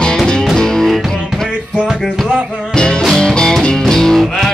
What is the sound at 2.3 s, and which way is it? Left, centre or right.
Music, centre.